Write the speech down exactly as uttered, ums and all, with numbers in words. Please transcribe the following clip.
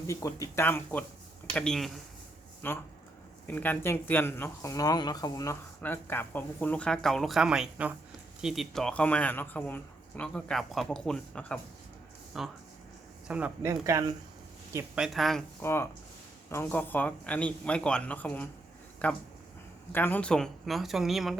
ที่กดติดตามกดกระดิ่ง เนาะ เป็นการแจ้งเตือนเนาะของน้องเนาะครับผมเนาะและกราบขอบพระคุณลูกค้าเก่าลูกค้าใหม่เนาะที่ติดต่อเข้ามาเนาะครับผมเนาะก็กราบขอบพระคุณนะครับ เนาะ สำหรับเรื่องการเก็บปลายทางก็ น้องก็ขออันนี้ไว้ก่อนเนาะครับผมกับ การขนส่งเนาะช่วงนี้มัน